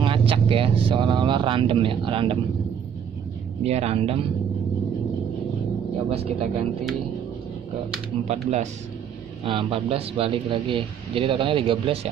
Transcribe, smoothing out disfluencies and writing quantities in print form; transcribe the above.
Ngacak ya, seolah-olah random ya, random. Dia random. Coba kita ganti ke 14. Nah, 14 balik lagi. Jadi totalnya 13 ya.